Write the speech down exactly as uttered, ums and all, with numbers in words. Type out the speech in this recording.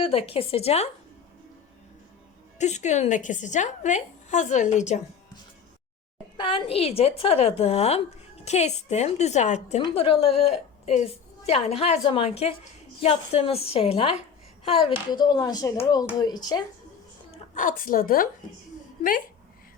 Da keseceğim. Püskülünü de keseceğim ve hazırlayacağım. Ben iyice taradım, kestim, düzelttim. Buraları yani her zamanki yaptığınız şeyler, her videoda olan şeyler olduğu için atladım ve